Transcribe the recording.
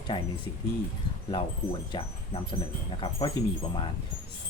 ใจในสิ่งที่เราควรจะนำเสนอนะครับ ก็จะมีอยู่ประมาณ